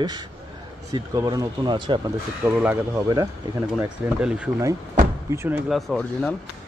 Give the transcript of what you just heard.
Seat কভারও নতুন আছে, আপনাদের সিট কভার লাগাতে হবে না। এখানে কোনো অ্যাক্সিডেন্টাল ইস্যু নাই। পিছনের গ্লাস অরিজিনাল।